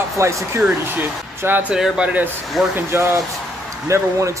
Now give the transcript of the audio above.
Flight security shit. Shout out to everybody that's working jobs, never wanted.